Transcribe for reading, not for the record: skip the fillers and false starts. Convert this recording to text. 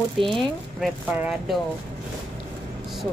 Ting preparado. So,